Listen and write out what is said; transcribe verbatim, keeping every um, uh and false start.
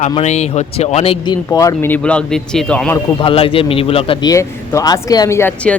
আমি হচ্ছে অনেক দিন পর মিনি ব্লগ দিচ্ছি, তো আমার খুব ভালো লাগছে মিনি ব্লগটা দিয়ে। তো আজকে আমি যাচ্ছি।